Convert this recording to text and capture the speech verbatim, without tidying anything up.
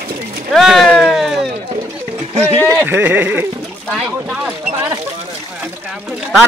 ហេ ដៃបាន។